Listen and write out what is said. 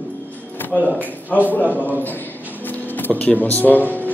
Voilà, à vous la parole. Ok, bonsoir.